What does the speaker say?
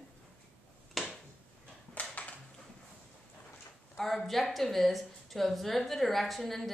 Our objective is to observe the direction and